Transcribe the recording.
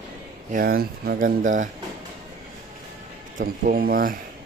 Yan, maganda. Itong Puma.